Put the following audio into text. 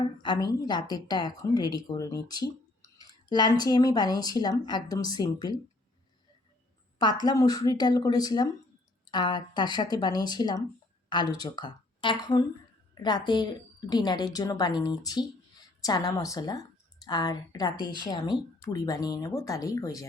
আমি রাতেরটা এখন রেডি করে নিচ্ছি। লাঞ্চে আমি বানিয়েছিলাম একদম সিম্পল পাতলা মুসুরির ডাল করেছিলাম, আর তার সাথে বানিয়েছিলাম আলু চোখা। এখন রাতের ডিনারের জন্য বানিয়ে নিচ্ছি চানা মশলা, আর রাতে এসে আমি পুরি বানিয়ে নেব, তাহলেই হয়ে যাবে।